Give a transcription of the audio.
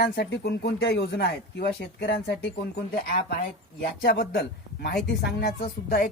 शेतकऱ्यांसाठी कोणकोणत्या योजना आहेत किंवा शेतकऱ्यांसाठी कोणकोणते ॲप आहेत याच्याबद्दल माहिती सांगण्याचं सुद्धा एक.